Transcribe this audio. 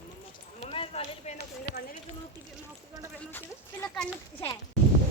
അമ്മമ്മ തലയിൽ പേൻ നോക്കി, നിന്റെ കണ്ണിലേക്ക് നോക്കിക്കൊണ്ട് പേൻ നോക്കിയത്. പിന്നെ കണ്ണ്.